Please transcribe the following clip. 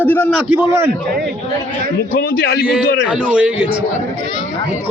দিবেন না, কি বলবেন? মুখ্যমন্ত্রী আলিপুরদুয়ারে চালু হয়ে গেছে।